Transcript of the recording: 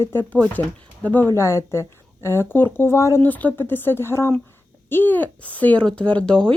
Потім додаєте курку варену 150 грам і сиру твердого.